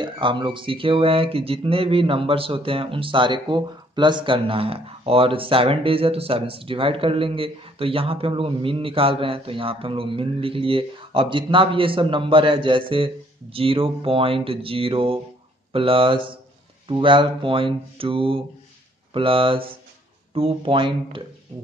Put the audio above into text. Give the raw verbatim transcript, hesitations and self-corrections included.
हम लोग सीखे हुए हैं कि जितने भी नंबर्स होते हैं उन सारे को प्लस करना है और सेवन डेज है तो सेवन से डिवाइड कर लेंगे। तो यहाँ पे हम लोग मीन निकाल रहे हैं, तो यहाँ पे हम लोग मीन लिख लिए। अब जितना भी ये सब नंबर है जैसे zero point zero plus twelve point two plus two point.